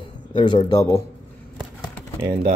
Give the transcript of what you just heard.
There's our double. And